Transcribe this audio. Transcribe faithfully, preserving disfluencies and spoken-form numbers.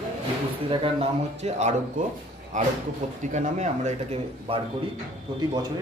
এই পুস্তিকাটার নাম হচ্ছে আরোগ্য আরোগ্য পত্রিকা নামে আমরা এটাকে বার করি প্রতি বছরে।